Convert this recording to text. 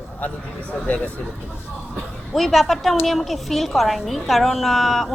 আনইজিনেসের জায়গা ছিল কিনা? ওই ব্যাপারটা উনি আমাকে ফিল করায়নি, কারণ।